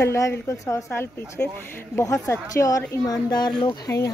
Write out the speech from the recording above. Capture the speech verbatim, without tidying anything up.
चल रहा है बिल्कुल सौ साल पीछे। बहुत सच्चे और ईमानदार लोग हैं यहाँ।